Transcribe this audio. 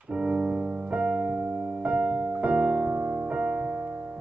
(no speech)